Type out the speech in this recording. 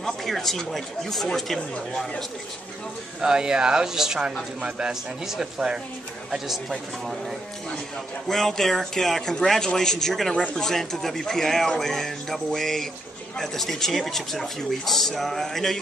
Up here, it seemed like you forced him into a lot of mistakes. Yeah, I was just trying to do my best, and he's a good player. I just played pretty well today. Well, Derek, congratulations. You're going to represent the WPIL in Double A at the state championships in a few weeks. I know you